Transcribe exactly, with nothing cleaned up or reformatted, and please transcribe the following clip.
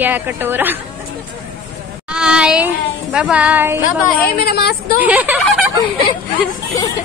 है कटोरा। Bye bye bye bye. मेरा मास्क दो।